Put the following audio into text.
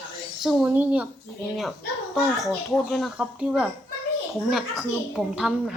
ซึ่งวันนี้เนี่ยผมเนี่ยต้องขอโทษด้วยนะครับที่แบบ ผมเนี่ยคือผมทำหนัง